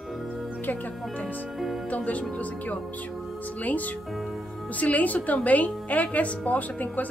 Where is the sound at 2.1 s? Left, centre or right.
Left.